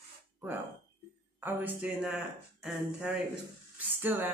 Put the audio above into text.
Well, I was doing that and Harriet was still out.